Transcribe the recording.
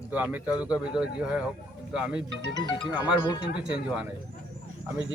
কিন্তু আমি তেওঁলোকৰ ভিতৰত যি হয় হওক, কিন্তু আমি বিজেপি জিকিম। আমাৰ ভোট কিন্তু চেঞ্জ হোৱা নাই। আমি।